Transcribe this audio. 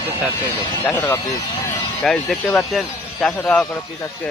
400 টাকা piece. Guys দেখতে পাচ্ছেন 400 টাকা করে পিস আজকে।